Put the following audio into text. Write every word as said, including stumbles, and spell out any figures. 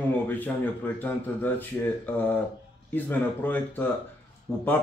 Imamo obećanje od projektanta da će a, izmena projekta u